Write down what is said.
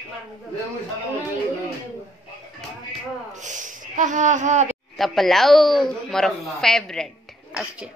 ହା ହା ହା। ତ ପଲାଉ ମୋର ଫେଭରେଟ୍ ଆସୁଛି।